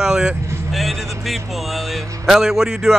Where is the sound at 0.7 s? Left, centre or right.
Centre.